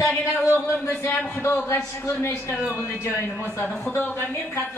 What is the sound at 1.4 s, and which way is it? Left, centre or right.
A man's voice, left.